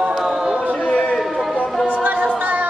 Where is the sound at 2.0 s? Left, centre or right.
Right.